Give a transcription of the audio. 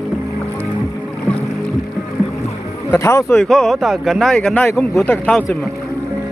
Kathau sui khou ta ganai, ganai kum gu ta kathau sui ma.